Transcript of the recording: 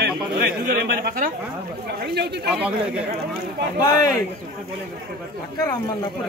అబ్బాయి పక్క రమ్మన్నప్పుడు.